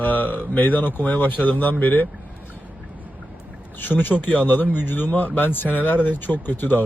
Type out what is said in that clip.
Meydan okumaya başladığımdan beri şunu çok iyi anladım. Vücuduma ben senelerdir çok kötü davranıyorum.